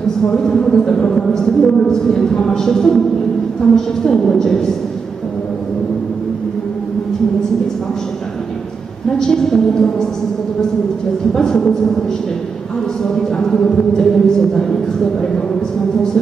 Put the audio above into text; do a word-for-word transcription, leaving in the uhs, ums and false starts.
განსხვავებით ახალგაზრდა პროგრამისტები, რომლებიც ქმნიან თამაშებს და თამაშებს და ემოჯებს. მათი მონაცემებიც მაქვს შეტანილი. რაც შეეხება რეკლამას და საზოგადოებასთან ურთიერთობას, როგორც აღვნიშნე, არის ორი ადგილობრივი ტელევიზია და იქ ხდება რეკლამების განთავსება.